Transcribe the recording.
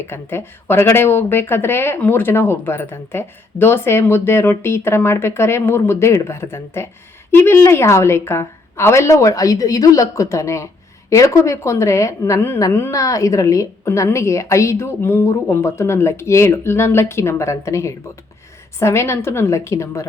ಬೇಕಂತೆ. ಹೊರಗಡೆ ಹೋಗ್ಬೇಕಾದ್ರೆ ಮೂರು ಜನ ಹೋಗಬಾರ್ದಂತೆ. ದೋಸೆ, ಮುದ್ದೆ, ರೊಟ್ಟಿ ಈ ಥರ ಮಾಡ್ಬೇಕಾದ್ರೆ ಮೂರು ಮುದ್ದೆ ಇಡಬಾರ್ದಂತೆ. ಇವೆಲ್ಲ ಯಾವ ಲೆಕ್ಕ? ಅವೆಲ್ಲ ಇದು ಲಕ್ಕು ತಾನೇ. ಹೇಳ್ಕೋಬೇಕು ಅಂದರೆ ನನ್ನ ಇದರಲ್ಲಿ ನನಗೆ 5, 3, 9 ನನ್ನ ಲಕ್ಕಿ, 7 ನನ್ನ ಲಕ್ಕಿ ನಂಬರ್ ಅಂತಲೇ ಹೇಳ್ಬೋದು. 7 ಅಂತೂ ನನ್ನ ಲಕ್ಕಿ ನಂಬರ್.